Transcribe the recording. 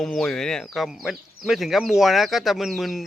มัวๆอยู่เนี่ยก็ไม่ถึงกับมัวนะ ก็จะมึนๆ